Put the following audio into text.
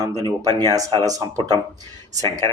ఉపన్యాసాల సంపుటం. శంకర.